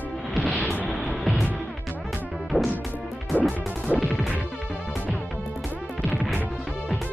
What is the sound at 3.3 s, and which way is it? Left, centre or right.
Music, left.